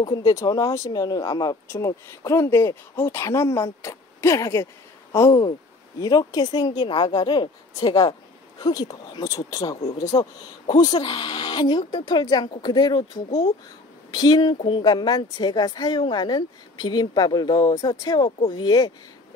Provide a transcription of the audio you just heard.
근데 전화하시면은 아마 주문. 그런데 아우 단함만 특별하게 아우 이렇게 생긴 아가를 제가 흙이 너무 좋더라고요. 그래서 고스란히 흙도 털지 않고 그대로 두고 빈 공간만 제가 사용하는 비빔밥을 넣어서 채웠고 위에.